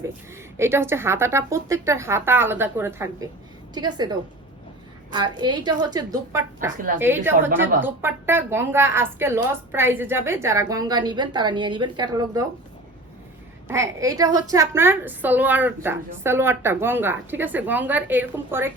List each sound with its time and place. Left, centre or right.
0.5 s a woman's voice: centre
13.7 s a woman's voice: centre